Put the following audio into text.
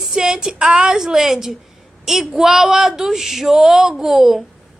Island, igual a do jogo.